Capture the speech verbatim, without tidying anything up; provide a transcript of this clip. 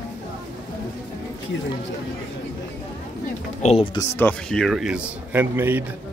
All of the stuff here is handmade.